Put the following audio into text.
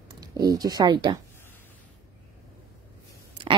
এই যে শাড়িটা।